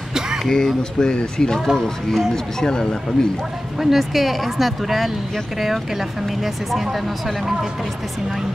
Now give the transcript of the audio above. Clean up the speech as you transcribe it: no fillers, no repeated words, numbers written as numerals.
¿Qué nos puede decir a todos y en especial a la familia? Bueno, es que es natural, yo creo que la familia se sienta no solamente triste, sino